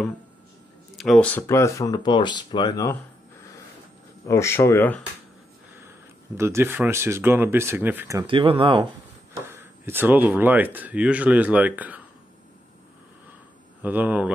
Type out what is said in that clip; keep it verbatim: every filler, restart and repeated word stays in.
I will supply it from the power supply now. I'll show you. The difference is gonna be significant. Even now, it's a lot of light. Usually it's like, I don't know,